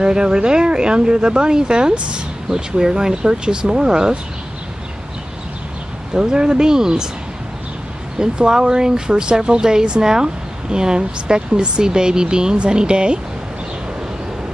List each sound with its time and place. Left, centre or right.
0.0 s speech: right
6.1 s speech: right
8.2 s speech: centre